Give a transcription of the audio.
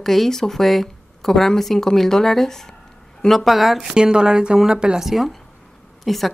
Lo que hizo fue cobrarme $5,000, no pagar $100 de una apelación y sacar.